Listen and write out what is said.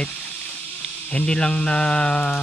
Hindi lang na.